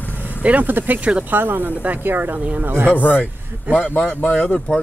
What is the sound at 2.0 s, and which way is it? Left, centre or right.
Speech, right.